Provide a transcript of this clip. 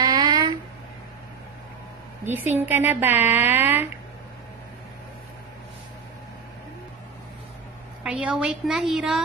Gising ka na ba? Are you awake na, Hero?